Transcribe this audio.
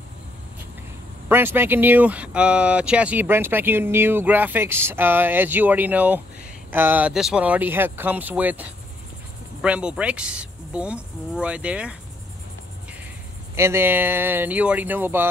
Brand spanking new chassis, brand spanking new graphics. As you already know, this one already comes with Brembo brakes. Boom, right there. And then you already know about